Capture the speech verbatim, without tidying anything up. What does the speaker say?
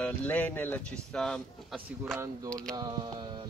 L'Enel ci sta assicurando la,